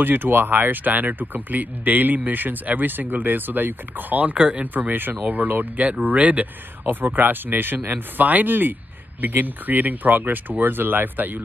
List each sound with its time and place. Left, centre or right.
0.0 s speech: right
4.7 s speech: right
6.9 s speech: right